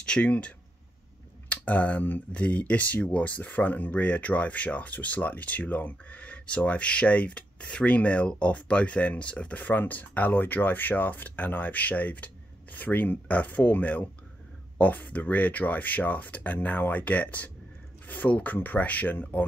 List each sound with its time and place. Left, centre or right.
0.0 s speech: centre